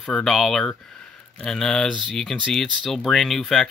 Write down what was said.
For $1. And as you can see, it's still brand new, factory.